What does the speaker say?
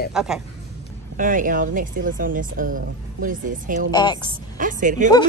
Okay. All right, y'all. The next deal is on this, what is this? Hellmann's. X. I said Hellmann's.